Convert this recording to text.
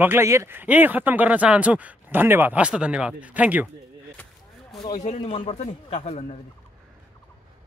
भ्लगलाई यहीँ खत्तम गर्न चाहन्छौँ। धन्यवाद, हस्त धन्यवाद, thank you. म त ऐसले नि मनपर्छ नि काफल भन्दा पनि।